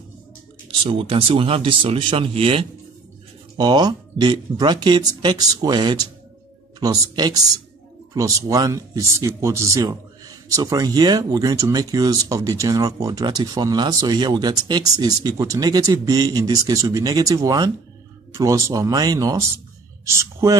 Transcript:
So we can see we have this solution here, or the bracket x squared plus x plus 1 is equal to 0. So from here, we're going to make use of the general quadratic formula. So here we get x is equal to negative b, in this case will be negative 1, plus or minus square.